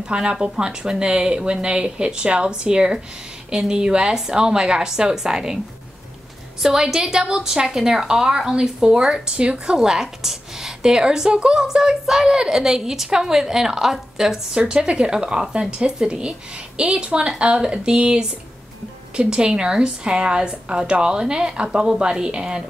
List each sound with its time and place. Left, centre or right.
0.0 s a woman's voice: centre
6.6 s a woman's voice: centre
9.8 s a woman's voice: centre